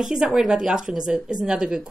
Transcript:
He's not worried about the offspring is another good